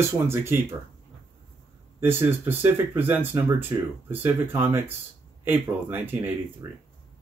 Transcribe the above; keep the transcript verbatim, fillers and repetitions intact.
This one's a keeper. This is Pacific Presents number two, Pacific Comics, April of nineteen eighty-three.